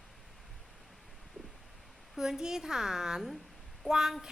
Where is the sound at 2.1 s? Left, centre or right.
Centre.